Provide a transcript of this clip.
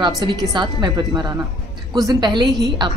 आप सभी के साथ मैं प्रतिमा राणा। कुछ दिन पहले ही आपने